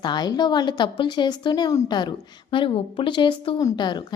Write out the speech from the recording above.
స్థాయిలో వాళ్ళు తప్పులు చేస్తూనే ఉంటారు, మరి ఒప్పులు చేస్తూ ఉంటారు.